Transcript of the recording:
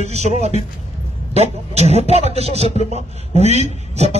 Jésus selon la Bible. Donc, tu réponds à la question simplement. Oui, c'est